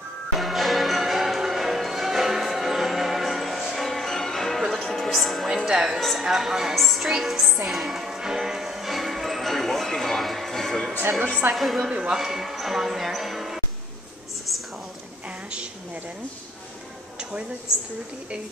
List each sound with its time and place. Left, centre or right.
0.4 s change ringing: centre
4.8 s music: centre
5.7 s a woman's voice: centre
5.9 s a man's voice: centre
6.2 s a woman's voice: centre
7.6 s music: centre
11.1 s speech: centre
11.5 s a man's voice: centre
11.9 s speech: centre
12.2 s a man's voice: centre
15.2 s a sound: right
17.2 s a sound: right